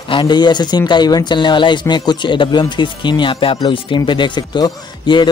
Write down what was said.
And ये assassin का event चलने वाला है, इसमें कुछ AWM की स्किन यहाँ पे आप लोग स्क्रीन पे देख सकते हो। ये।